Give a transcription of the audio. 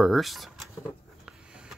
First.